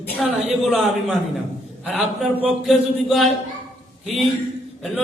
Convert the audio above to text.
না না, এগুলো আমি মানি না। আর আপনার পক্ষে যদি কয় কি?